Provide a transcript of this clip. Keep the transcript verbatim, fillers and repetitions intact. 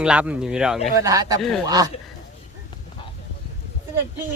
ลำอยู่พี่น้องไง เออนะแต่ผัว เสด็จพี่